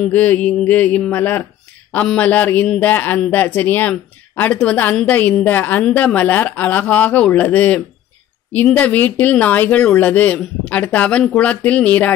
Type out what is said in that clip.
அங்கு, இங்கு, இம்மலர், அம்மலர், இந்த, அந்த. சரியா? அடுத்து வந்து அந்த, இந்த. அந்த மலர் அழகாக உள்ளது. இந்த வீட்டில் நாய்கள் உள்ளது. அடுத்து அவன் குளத்தில் நீராடி.